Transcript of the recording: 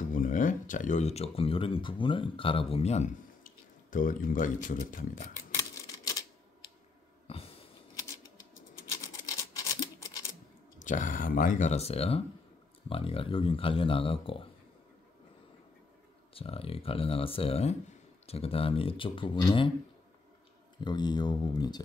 부분을, 자, 요 조금 요런 부분을 갈아보면 더 윤곽이 뚜렷합니다. 자, 많이 갈았어요. 여긴 갈려 나갔고, 자, 여기 갈려 나갔어요. 자, 그 다음에 이쪽 부분에 여기 요 부분이죠.